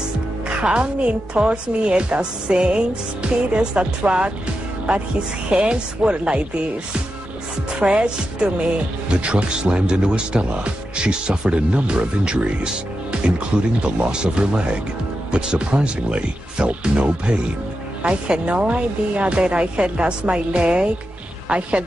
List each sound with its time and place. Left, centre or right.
0.7 s speech: right
7.8 s speech: right